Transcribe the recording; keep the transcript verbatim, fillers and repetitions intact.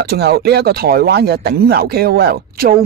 仲有呢一個台灣嘅頂流 K O L 做。